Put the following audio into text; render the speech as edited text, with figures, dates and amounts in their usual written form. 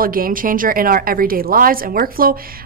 A game changer in our everyday lives and workflow.